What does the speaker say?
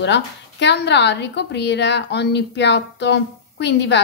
Che andrà a ricoprire ogni piatto. Quindi.